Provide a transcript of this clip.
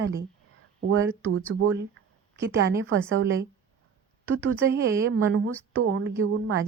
झाली. वर तूच बोल की त्याने फसवलंय. तू तुझं हे मनहूस तोंड घेऊन माझ्या.